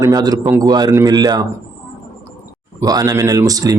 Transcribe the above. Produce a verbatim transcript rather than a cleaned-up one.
യാതൊരു പങ്കുകാരനുമില്ല. വഅന മിനൽ മുസ്ലിമീൻ.